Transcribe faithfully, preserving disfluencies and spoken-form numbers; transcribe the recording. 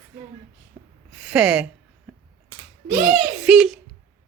F. Fil.